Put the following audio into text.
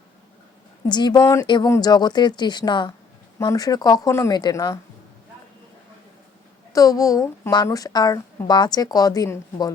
জীবন এবং জগতের তৃষ্ণা মানুষের কখনো মেটে না। তবু মানুষ আর বাঁচে কদিন বল?